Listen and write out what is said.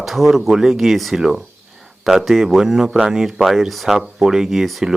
পাথর গলে গিয়েছিল, তাতে বন্যপ্রাণীর পায়ের ছাপ পড়ে গিয়েছিল।